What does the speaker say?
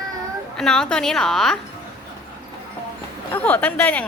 น้องตัวนี้เหรอ โอ้โห ต้องเดินอย่าง